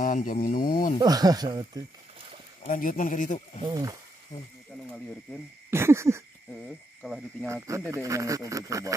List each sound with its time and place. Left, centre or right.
0.0 s speech: left
1.0 s speech: centre
2.6 s speech: left
3.6 s speech: centre
5.7 s speech: centre
7.0 s speech: centre
7.4 s speech: centre